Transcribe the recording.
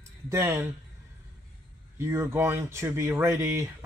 Then you're going to be ready.